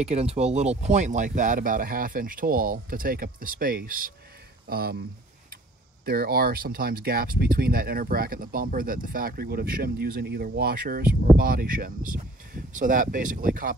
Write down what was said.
Make it into a little point like that, about a half inch tall, to take up the space. There are sometimes gaps between that inner bracket and the bumper that the factory would have shimmed using either washers or body shims. So that basically